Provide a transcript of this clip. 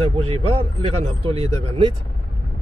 بوجيبار اللي غنهبطوا ليه دابا النيت.